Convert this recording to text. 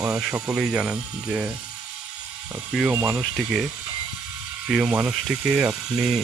সকলেই জানেন যে প্রিয় মানুষটিকে আপনি।